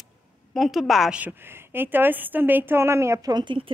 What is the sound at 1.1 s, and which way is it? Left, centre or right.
Speech, right.